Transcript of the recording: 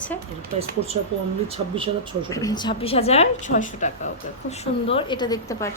এর প্রাইস পড়ছে আপু অনলি 26,600 টাকা। 26,600 টাকা। ওকে, খুব সুন্দর। এটা দেখতে পাচ্ছি।